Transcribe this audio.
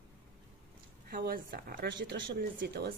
هوزع رشه رشه من الزيت، أوزع.